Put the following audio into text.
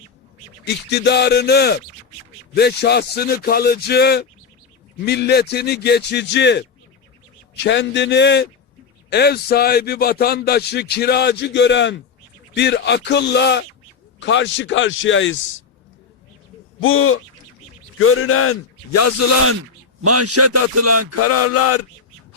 İktidarını ve şahsını kalıcı, milletini geçici, kendini ev sahibi, vatandaşı kiracı gören bir akılla karşı karşıyayız. Bu görünen, yazılan, manşet atılan kararlar.